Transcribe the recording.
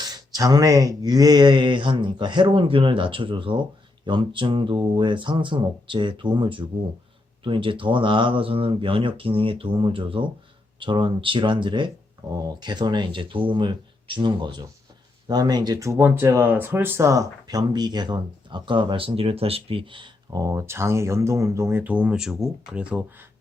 장내 유해한, 그러니까 해로운 균을 낮춰줘서 염증도의 상승 억제에 도움을 주고, 또 이제 더 나아가서는 면역 기능에 도움을 줘서 저런 질환들의 개선에 이제 도움을 주는 거죠. 그다음에 이제 두 번째가 설사 변비 개선. 아까 말씀드렸다시피 장의 연동 운동에 도움을 주고, 그래서